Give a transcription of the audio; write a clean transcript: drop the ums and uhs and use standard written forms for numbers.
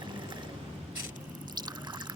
(no speech)